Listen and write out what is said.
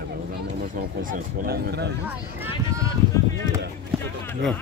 Dar am rămas la un consens. La un moment dat. Da.